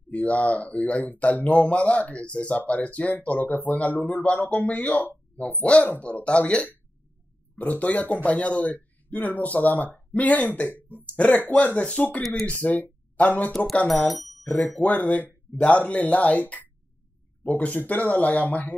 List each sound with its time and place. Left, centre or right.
0.1 s speech: left
12.5 s speech: left
14.0 s speech: centre
14.4 s speech: left